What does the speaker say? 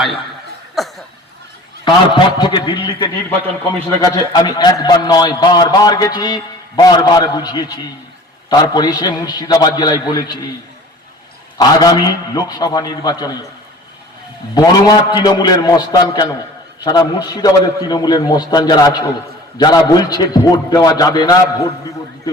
তারপর থেকে দিল্লিতে নির্বাচন কমিশনের কাছে আমি একবার নয় বারবার গেছি, বারবার বুঝিয়েছি। তারপর এসে মুর্শিদাবাদ জেলায় বলেছি, আগামী লোকসভা নির্বাচনে বড়মা তৃণমূলের মস্তান কেন, সারা মুর্শিদাবাদের তৃণমূলের মস্তান যারা আছো, যারা বলছে ভোট দেওয়া যাবে না, ভোট দিতে।